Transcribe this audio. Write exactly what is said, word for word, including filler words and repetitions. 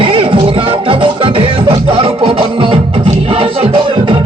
పోరాట ఊటనే సర్దారు పోపన్న.